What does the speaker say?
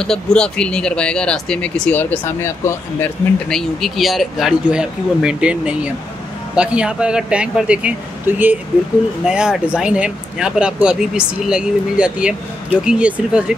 मतलब बुरा फील नहीं करवाएगा रास्ते में, किसी और के सामने आपको एम्बेरसमेंट नहीं होगी कि यार गाड़ी जो है आपकी वो मेंटेन नहीं है। बाकी यहाँ पर अगर टैंक पर देखें तो ये बिल्कुल नया डिज़ाइन है। यहाँ पर आपको अभी भी सील लगी हुई मिल जाती है, जो कि ये सिर्फ और सिर्फ।